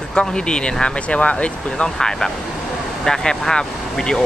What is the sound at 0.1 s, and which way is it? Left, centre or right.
Speech, centre.